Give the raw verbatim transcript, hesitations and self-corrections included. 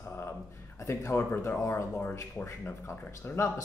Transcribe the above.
Um, I think, however, there are a large portion of contracts that are not